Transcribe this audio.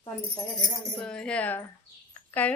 चालली तयारी. ह्या काय?